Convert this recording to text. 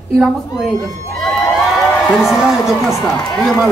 Y vamos por ella. Felicidades, Yokasta. Muy amable.